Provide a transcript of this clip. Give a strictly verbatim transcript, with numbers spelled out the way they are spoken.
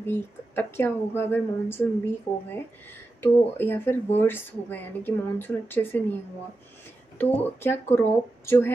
Week, तब क्या होगा अगर मानसून वीक हो गए तो, या फिर वर्स हो गए, यानी कि मानसून अच्छे से नहीं हुआ, तो क्या क्रॉप जो है।